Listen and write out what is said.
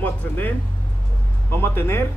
Vamos a tener.